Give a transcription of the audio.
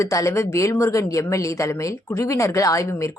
தலைவர் வேல்முருகன் எம்எல்ஏ தலைமையில் குழுவினர்கள் ஆய்வு.